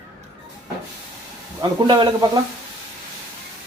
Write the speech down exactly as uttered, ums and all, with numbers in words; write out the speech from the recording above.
அந்த குண்டா விளக்கு பார்க்கலாம்.